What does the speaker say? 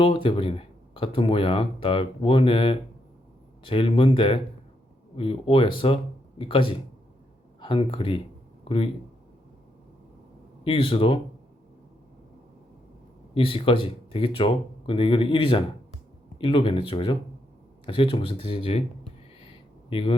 돼버리네. 같은 모양 딱 원에 제일 먼데 이 O에서 이까지 한 거리, 그리고 여기서도 여기서까지 되겠죠. 근데 이거는 1이잖아. 1로 변했죠. 그죠? 아시겠죠? 무슨 뜻인지. 이건.